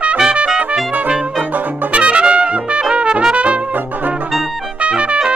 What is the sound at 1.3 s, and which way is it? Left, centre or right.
Brass instrument, right.